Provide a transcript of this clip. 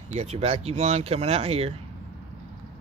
You got your vacuum line coming out here.